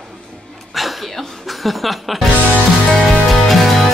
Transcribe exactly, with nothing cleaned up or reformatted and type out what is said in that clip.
Thank you.